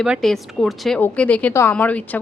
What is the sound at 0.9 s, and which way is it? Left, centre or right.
A woman's voice, left.